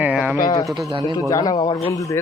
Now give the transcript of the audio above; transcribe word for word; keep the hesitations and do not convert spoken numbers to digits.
হ্যাঁ, আমি যতটা জানি একটু জানাও আমার বন্ধুদের।